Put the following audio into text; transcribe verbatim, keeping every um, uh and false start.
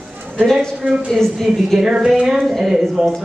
The next group is the Beginner Band, and it is also